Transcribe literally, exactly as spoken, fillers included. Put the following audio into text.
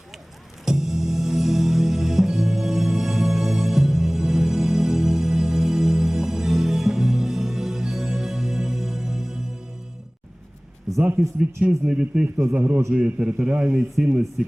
Захист вітчизни від тих, хто загрожує територіальній цінності.